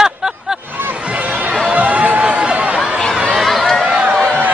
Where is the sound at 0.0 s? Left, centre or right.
Centre.